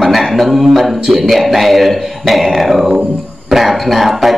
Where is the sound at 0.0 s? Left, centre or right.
Centre.